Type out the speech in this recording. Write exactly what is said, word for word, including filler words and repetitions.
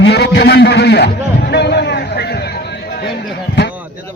Zaman Barbhuiya.